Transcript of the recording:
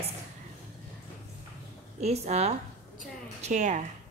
It's a chair.